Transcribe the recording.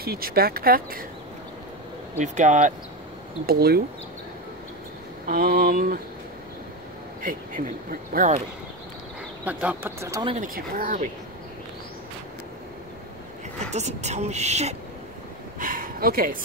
Peach backpack. We've got blue. Hey man, where are we? Don't even the camera. Where are we? That doesn't tell me shit. Okay.